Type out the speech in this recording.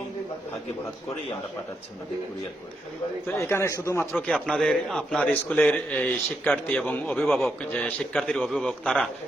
ভাগে ভাগ করেই আমরা পাঠাচ্ছি ওনাদের কুরিয়ার করে। তো এখানে শুধুমাত্র কি আপনার স্কুলের এই শিক্ষার্থী এবং অভিভাবক, যে শিক্ষার্থীর অভিভাবক তারা,